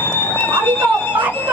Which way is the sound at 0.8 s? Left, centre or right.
Right.